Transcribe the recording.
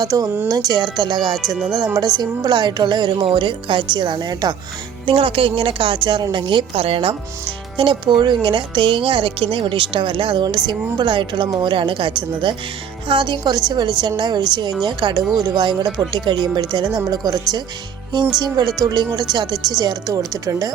അതൊന്നും ചേർത്തല്ല കാച്ചുന്നത്, നമ്മുടെ സിമ്പിളായിട്ടുള്ള ഒരു മോര് കാച്ചിയതാണ് കേട്ടോ. നിങ്ങളൊക്കെ ഇങ്ങനെ കാച്ചാറുണ്ടെങ്കിൽ പറയണം. ഞാൻ എപ്പോഴും ഇങ്ങനെ തേങ്ങ അരയ്ക്കുന്ന ഇവിടെ ഇഷ്ടമല്ല, അതുകൊണ്ട് സിമ്പിളായിട്ടുള്ള മോരാണ് കാച്ചുന്നത്. ആദ്യം കുറച്ച് വെളിച്ചെണ്ണ ഒഴിച്ച് കഴിഞ്ഞ് കടുകും ഉലുവായും കൂടെ പൊട്ടിക്കഴിയുമ്പോഴത്തേനും നമ്മൾ കുറച്ച് ഇഞ്ചിയും വെളുത്തുള്ളിയും കൂടെ ചതച്ച് ചേർത്ത് കൊടുത്തിട്ടുണ്ട്.